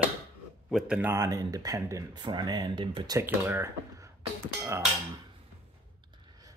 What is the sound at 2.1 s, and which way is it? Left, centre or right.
Speech, right.